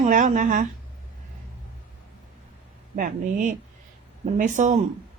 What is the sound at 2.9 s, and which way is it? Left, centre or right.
Speech, right.